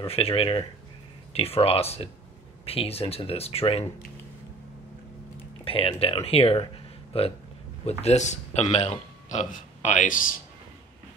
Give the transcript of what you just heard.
Refrigerator defrosts, it pees into this drain pan down here, but with this amount of ice,